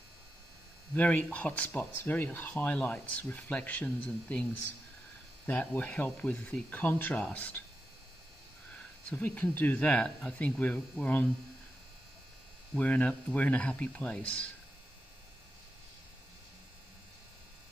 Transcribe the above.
Very hot spots, very highlights, reflections and things that will help with the contrast. So if we can do that, I think we're in a happy place.